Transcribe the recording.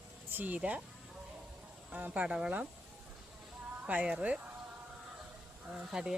ചീര, പടവലം, പയറ്,